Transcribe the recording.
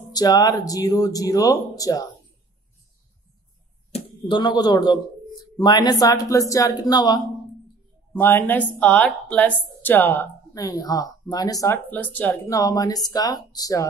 4 0 0 4, दोनों को जोड़ दो। -8 प्लस 4 कितना हुआ, -8 प्लस 4, नहीं हाँ -8 प्लस 4 कितना हुआ, माइनस का 4।